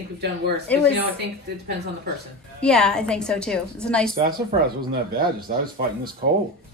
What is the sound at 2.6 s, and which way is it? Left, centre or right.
A woman's voice, centre.